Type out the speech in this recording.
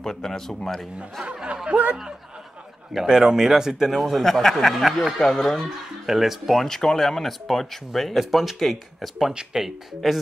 Puede tener submarinos. What? Pero mira, sí tenemos el pastelillo, cabrón. El sponge, ¿cómo le llaman? Sponge bake. Sponge cake. Sponge cake. Ese.